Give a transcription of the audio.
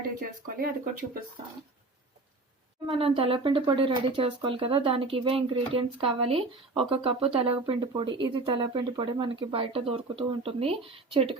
Ready చేసుకోవాలి, అది కూడా చూపిస్తాను. మనం తెల్లపిండి పొడి రెడీ చేసుకోవాలి కదా, దానికి ఇవే ఇంగ్రీడియంట్స్ కావాలి. ఒక కప్పు తెలగపిండి పొడి. ఇది తెల్లపిండి పొడి మనకి బయట దొరుకుతూ ఉంటుంది. చిటికెడు.